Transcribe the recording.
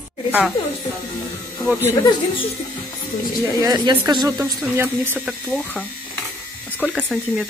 В общем, Подожди, ну что ж ты? Я скажу о том, что у меня не все так плохо. А сколько сантиметров?